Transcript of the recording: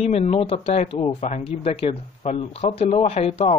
من النقطة بتاعت O، فهنجيب ده كده، فالخط اللي هو هيقطعه.